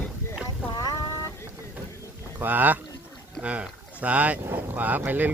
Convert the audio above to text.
ขวา ซ้าย ขวาไปเรื่อยๆ